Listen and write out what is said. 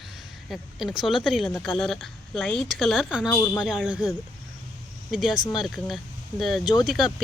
எனக்கு சொல்ல தெரியல அந்த கலரை. லைட் கலர், ஆனால் ஒரு மாதிரி அழகு, அது வித்தியாசமாக இருக்குங்க. இந்த ஜோதிகா.